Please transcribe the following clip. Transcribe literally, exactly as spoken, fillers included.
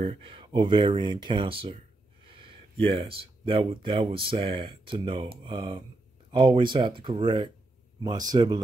Ovarian cancer. Yes, that was, that was sad to know. Um, I always have to correct my siblings.